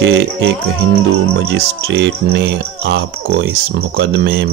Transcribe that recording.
कि एक हिंदू मजिस्ट्रेट ने आपको इस मुकदमे।